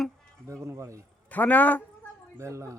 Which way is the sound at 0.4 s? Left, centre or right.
Right.